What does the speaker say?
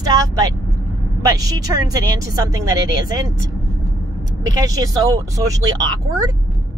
Stuff, but she turns it into something that it isn't because she's so socially awkward.